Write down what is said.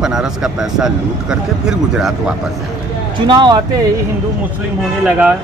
बनारस का पैसा लूट करके फिर गुजरात वापस जाते हैं। चुनाव आते ही हिंदू मुस्लिम होने लगा।